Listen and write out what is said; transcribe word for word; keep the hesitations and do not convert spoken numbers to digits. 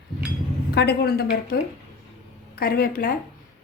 கடுகு, உளுந்தம் பருப்பு, கருவேப்பிலை.